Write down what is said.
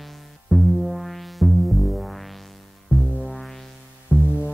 (no speech)